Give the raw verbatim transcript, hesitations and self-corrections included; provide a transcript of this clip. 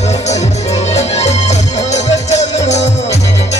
ଜହ୍ନରେ ଜହ୍ନ।